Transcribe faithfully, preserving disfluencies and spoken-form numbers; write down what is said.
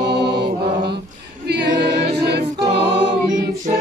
Wierzę w komin.